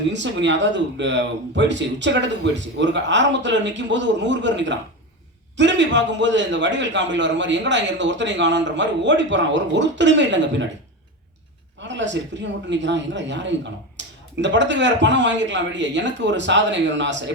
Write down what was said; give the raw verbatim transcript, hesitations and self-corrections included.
இன்சம்னியா, அதாவது அஹ், போயிடுச்சு, உச்சக்கட்டத்துக்கு போயிடுச்சு. ஒரு ஆரம்பத்தில் நிற்கும் போது ஒரு நூறு பேர் நிற்கிறான். திரும்பி பார்க்கும்போது இந்த வடிவேல் காமெடியில் வர மாதிரி எங்கடா இங்க இருந்த ஒருத்தரையும் காணோன்ற மாதிரி ஓடி போகிறான். ஒரு ஒருத்தருமே இல்லைங்க பின்னாடி. பாடலாசிரியர் பிரியன் மட்டும் நிற்கிறான், எங்கடா யாரையும் காணோம். இந்த படத்துக்கு வேற பணம் வாங்கியிருக்கலாம் வெளியே. எனக்கு ஒரு சாதனை வேணும்னு ஆசை.